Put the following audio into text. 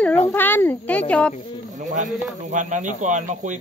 ลุงพันธุ์ที่จบ ลุงพันธุ์ ลุงพันธุ์มานี้ก่อนมาคุย